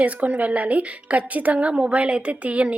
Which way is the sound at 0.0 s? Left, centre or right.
Right.